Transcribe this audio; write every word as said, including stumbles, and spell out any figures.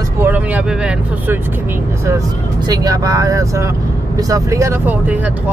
Spurgte, om jeg vil være en forsøgskanin, så tænker jeg bare, altså, hvis der er flere, der får det her drop.